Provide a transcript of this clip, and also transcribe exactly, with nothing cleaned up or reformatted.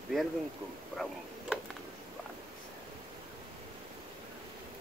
Vierden compramos otros panes.